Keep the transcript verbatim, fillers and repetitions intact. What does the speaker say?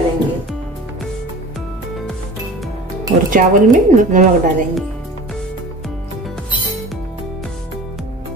और चावल में नमक डालेंगे।